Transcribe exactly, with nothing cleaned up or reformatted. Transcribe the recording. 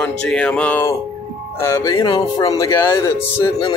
G M O. Uh, but, you know, from the guy that's sitting in the